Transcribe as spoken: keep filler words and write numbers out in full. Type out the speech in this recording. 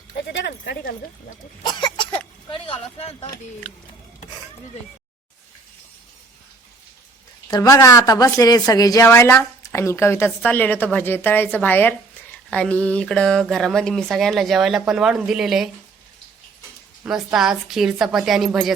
त्याच्यात काडी घाल ग. कडी घालास ना तेव्हा ते. तर बघा, आता बसलेले सगळे जेवायला आणि कविताचं चाललेलं होतं भजे तळायचं बाहेर आणि इकडं घरामध्ये मी सगळ्यांना जेवायला पण वाढून दिलेले आहे. मस्त आज खीर, चपाती आणि भजे.